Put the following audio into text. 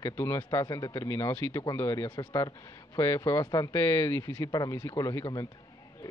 Que tú no estás en determinado sitio cuando deberías estar, fue bastante difícil para mí psicológicamente.